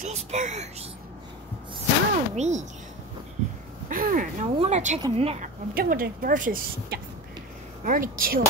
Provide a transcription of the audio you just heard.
Disperse! Sorry. I want to take a nap. I'm done with this versus stuff. I already killed.